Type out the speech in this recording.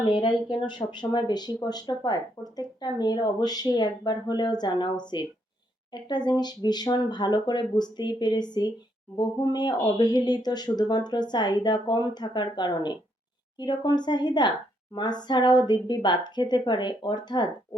মেয়েরাই কেন সবসময় বেশি কষ্ট পায়, প্রত্যেকটা মেয়ের অবশ্যই একবার হলেও জানা উচিত। একটা জিনিস ভীষণ ভালো করে বুঝতেই পেরেছি, বহু মেয়ে অবহেলিত শুধুমাত্র চাহিদা কম থাকার কারণে। কীরকম চাহিদা? মাছ ছাড়াও দিব্যি ভাত খেতে পারে, অর্থাৎ।